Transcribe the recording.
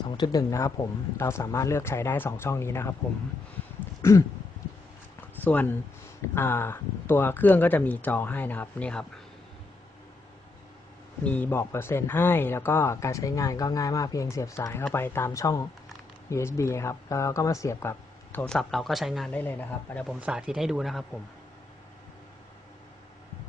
2.1 นะครับผม เราสามารถเลือกใช้ได้ 2 ช่องนี้นะครับผม ส่วนตัวเครื่องก็จะมีจอให้นะครับ นี่ครับ มีบอกเปอร์เซ็นต์ให้ แล้วก็การใช้งานก็ง่ายมากเพียงเสียบสายเข้าไปตามช่อง USB ครับ แล้วก็มาเสียบกับโทรศัพท์เราก็ใช้งานได้เลยนะครับเดี๋ยวผมสาธิตให้ดูนะครับผม